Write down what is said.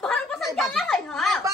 भरण पोषण केना होय? हां।